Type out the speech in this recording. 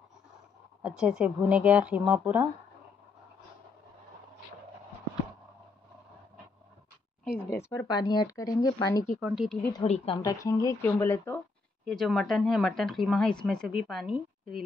अच्छे से भुने गया खीमा पूरा। इस बेस पर पानी ऐड करेंगे। पानी की क्वांटिटी भी थोड़ी कम रखेंगे, क्यों बोले तो ये जो मटन है, मटन खीमा है, इसमें से भी पानी।